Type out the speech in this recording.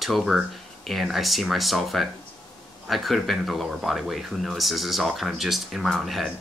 October, and I see myself at, I could have been at a lower body weight, who knows, this is all kind of just in my own head.